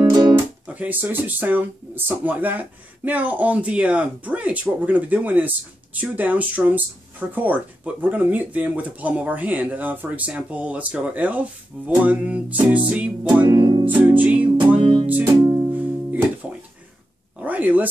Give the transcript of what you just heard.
Okay, so it should sound something like that. Now on the bridge, what we're going to be doing is two down strums per chord, but we're going to mute them with the palm of our hand. For example, let's go to F, 1, 2, C, 1, 2, G, 1, 2. You get the point. Alrighty, let's